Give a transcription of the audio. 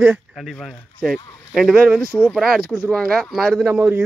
கண்டிப்பாங்க. சரி, ரெண்டு பேர் வந்து சூப்பராக அடிச்சு கொடுத்துருவாங்க. மருந்து நம்ம ஒரு.